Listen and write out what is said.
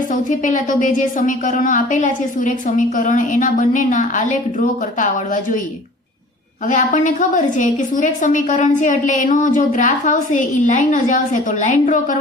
સૌથી પહેલા તો બે જે સમીકરણો આપેલા છે સુરેખ સમીકરણ, એના બંનેના આલેખ ડ્રો કરતા આવડવા જોઈએ. હવે આપણને ખબર છે કે સુરેખ સમીકરણ છે એટલે એનો જો ગ્રાફ આવશે એ લાઈન જ આવશે, તો લાઈન ડ્રો કરવા.